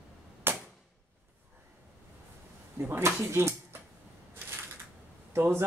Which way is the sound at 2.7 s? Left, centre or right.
Right.